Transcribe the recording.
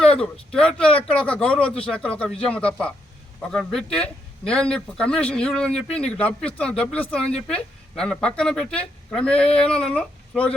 లేదు. స్టేట్లో ఎక్కడ ఒక గౌరవ అధ్యక్షుడు, ఎక్కడ ఒక విజయం తప్ప ఒకరు పెట్టి నేను నీకు కమిషన్ ఇవ్వడని చెప్పి నీకు డబ్బులు ఇస్తానని చెప్పి నన్ను పక్కన పెట్టి క్రమేణా నన్ను స్లో.